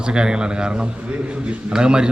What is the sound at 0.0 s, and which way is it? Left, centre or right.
A man's voice, right.